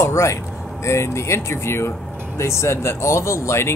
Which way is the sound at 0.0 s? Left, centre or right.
Left.